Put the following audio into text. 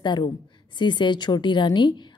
The room. She says, Choti Rani.